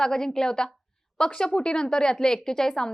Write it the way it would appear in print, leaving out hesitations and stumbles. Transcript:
जागा जिंकल्या होत्या. पक्षफुटीनंतर यातले 41 आमदार.